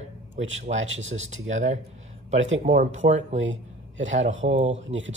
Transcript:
which latches this together. But I think more importantly, it had a hole and you could